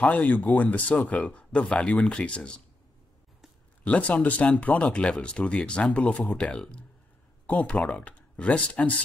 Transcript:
Higher you go in the circle, the value increases. Let's understand product levels through the example of a hotel. Core product, rest and